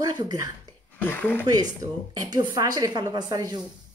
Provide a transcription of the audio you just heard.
Più grande e con questo è più facile farlo passare giù.